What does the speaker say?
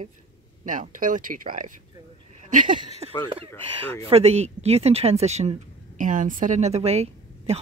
No, toiletry drive. Toiletry drive. There we go. For the youth in transition, and said another way, the